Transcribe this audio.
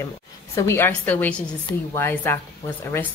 So we are still waiting to see why Zach was arrested.